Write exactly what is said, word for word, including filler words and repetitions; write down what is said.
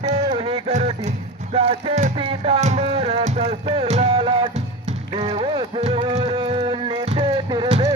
ठेवणी करटी काचे पीतांबर कस्तुर लालाट देव सुरवर निते.